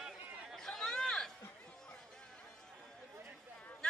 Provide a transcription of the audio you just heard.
Come on.